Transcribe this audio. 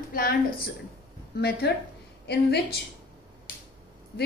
Planned method in which we